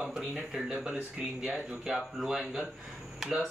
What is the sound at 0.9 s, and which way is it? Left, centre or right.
Speech, right.